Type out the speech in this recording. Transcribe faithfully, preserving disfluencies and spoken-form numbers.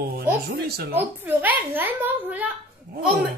Elle est jolie celle-là. On pleurait vraiment là. Oh. On me-